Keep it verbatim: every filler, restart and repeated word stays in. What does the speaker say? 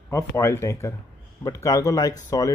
Of oil tanker. But cargo like solid.